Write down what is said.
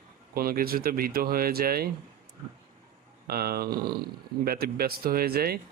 কোনো কিছুতে ভীত হয়ে যায়, ব্যতিব্যস্ত হয়ে যায়।